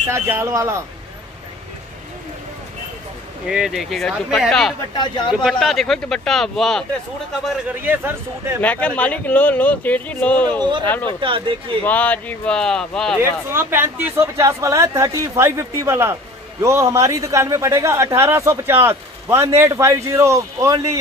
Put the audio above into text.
जाल वाला। ये देखिएगा दुपट्टा, दुपट्टा देखो दुपट्टा, वाह। सूट कवर करिए सर, सूट है। मैं क्या मालिक लो लो सेठ जी लो, लो। देखिए वाह जी वाह वाह। रेट सुना 3550 वाला है, 3550 वाला जो हमारी दुकान में पड़ेगा 1850, 1850 ओनली।